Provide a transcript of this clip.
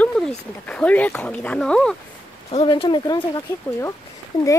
이런 분들이 있습니다. 그걸 왜 거기다 넣어? 저도 맨 처음에 그런 생각했고요. 근데.